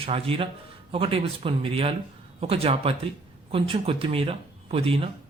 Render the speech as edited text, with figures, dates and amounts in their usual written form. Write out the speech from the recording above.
షాజీరా, 1 table spoon మిరియాలు, ఒక జాపత్రి, కొంచెం కొత్తిమీర, పుదీనా.